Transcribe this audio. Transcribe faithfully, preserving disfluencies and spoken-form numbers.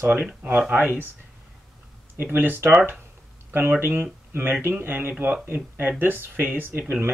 Solid or ice, it will start converting, melting, and it will it, at this phase it will melt.